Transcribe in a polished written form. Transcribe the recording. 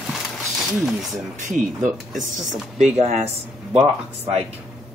Jeez and P, look, it's just a big ass box. Like,